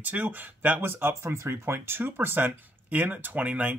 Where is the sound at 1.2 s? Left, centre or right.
Right.